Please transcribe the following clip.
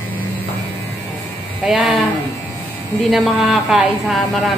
Kaya, hindi na makakakain sa marami.